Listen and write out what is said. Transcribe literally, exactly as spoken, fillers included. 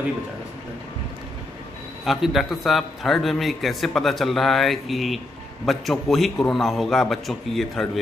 तभी बचा जा सकता है। आखिर डॉक्टर साहब, थर्ड वे में कैसे पता चल रहा है कि बच्चों को ही कोरोना होगा, बच्चों की ये थर्ड वे?